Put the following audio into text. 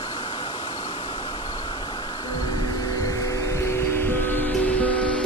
(no speech)